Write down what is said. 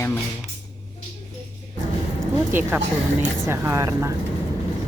Мило. От яка полуниця гарна.